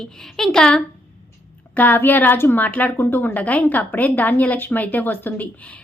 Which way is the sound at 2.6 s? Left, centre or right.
Left.